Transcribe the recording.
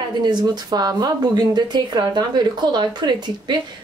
Geldiniz mutfağıma. Bugün de tekrardan böyle kolay, pratik bir